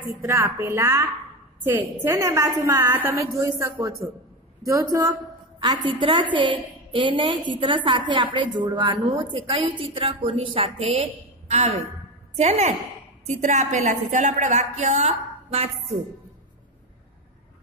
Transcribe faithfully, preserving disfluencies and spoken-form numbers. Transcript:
ચિત્ર આપેલા છે છે ને બાજુમાં આ તમે જોઈ શકો છો. જો છો, આ ચિત્ર છે, એને ચિત્ર સાથે આપણે જોડવાનું છે. કયું ચિત્ર કોની સાથે આવે છે ને? ચિત્ર આપેલા છે. ચાલો, આપણે વાક્ય વાંચશું.